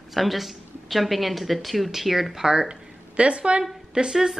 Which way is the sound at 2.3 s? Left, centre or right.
Right.